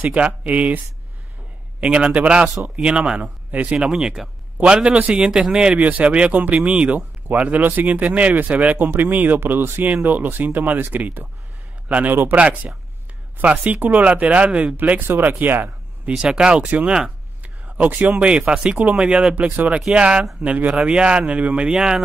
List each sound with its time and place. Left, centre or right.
0.0 s speech: right
1.8 s speech: centre
12.4 s speech: right
13.8 s speech: right
15.0 s speech: right
16.1 s speech: centre
19.5 s speech: right